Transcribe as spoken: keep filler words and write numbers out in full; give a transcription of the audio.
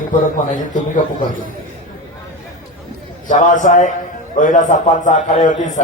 परत म्हणायचे, तुम्ही का पुकारला? शबास आहे रोहिदास अप्पांचा आखाड्यावरती.